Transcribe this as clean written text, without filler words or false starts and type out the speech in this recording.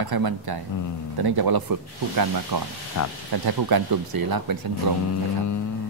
ไม่ค่อยมั่นใจ แต่เนื่องจากว่าเราฝึกพู่กันมาก่อน ครับ การใช้พู่กันจุ่มสีลากเป็นเส้นตรงนะครับ